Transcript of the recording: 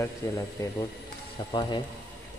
Church ये लगता है, बहुत सफा है।